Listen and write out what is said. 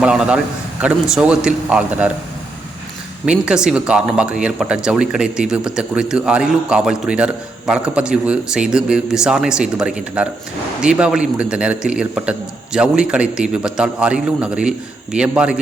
ஆனதால் கடும் சோகத்தில் ஆழ்ந்தனர். மின்கசிவு காரணமாக ஏற்பட்ட ஜவுளிக்கடை தீ விபத்து குறித்து அரியலூர் காவல்துறையினர் வழக்கு பதிவு செய்து விசாரணை செய்து வருகின்றனர். தீபாவளி முடிந்த நேரத்தில் ஏற்பட்ட ஜவுளி கடை தீ விபத்தால் அரியலூர் நகரில் வியாபாரிகள்.